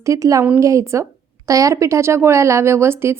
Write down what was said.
लावून घ्यायचं. तयार पिठाच्या गोळ्याला व्यवस्थित.